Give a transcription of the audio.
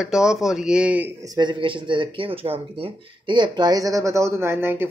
Of और ये specification दे रखी है, कुछ काम की नहीं है, ठीक है। प्राइस अगर बताऊँ तो 995।